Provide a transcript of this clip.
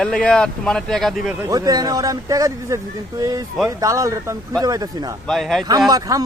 এর লেগে মানে টাকা দিবে। ওই তো এনে ওরা আমি টাকা দিতে চাইছি, কিন্তু এই দালাল রে তো আমি খুঁজে পাইতেছি না। ভাই হ্যাঁ। খাম্বা।